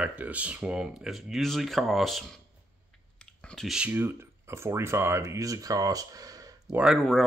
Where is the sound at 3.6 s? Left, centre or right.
Centre.